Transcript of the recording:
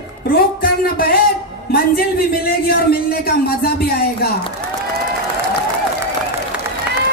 रोक कर न बैठ, मंजिल भी मिलेगी और मिलने का मजा भी आएगा।